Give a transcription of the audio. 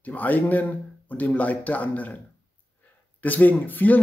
Dem eigenen und dem Leid der anderen. Deswegen vielen